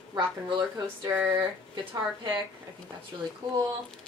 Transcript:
Rock and Roller Coaster guitar pick. I think that's really cool.